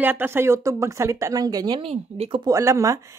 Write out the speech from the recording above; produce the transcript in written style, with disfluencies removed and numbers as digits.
Yata sa YouTube magsalita ng ganyan eh. Hindi ko po alam ha.